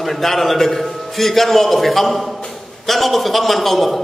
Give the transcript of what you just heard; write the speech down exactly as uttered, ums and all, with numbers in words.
Ne Daara la dëkk fii, kan moo ko fi xam? Kan moo ko fi xam? Man xaw ma ko.